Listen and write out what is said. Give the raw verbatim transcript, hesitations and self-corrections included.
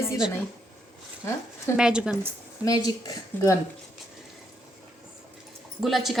नाही. हां. Match gun. Magic gun. गुलाची.